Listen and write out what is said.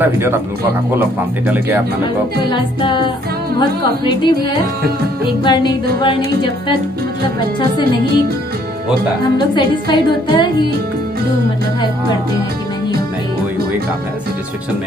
ভিডিঅ'ত আপোনালোকক আকৌ লগ পাম, তেতিয়ালৈকে আপোনালোকক कैलाश बहुत कोऑपरेटिव है, एक बार नहीं, दो बार नहीं, जब तक मतलब अच्छा से नहीं होता हम लोग सेटिस्फाइड होता है ही do मतलब हेल्प करते हैं कि नहीं। नहीं, वही काम है, सेटिस्फेक्शन।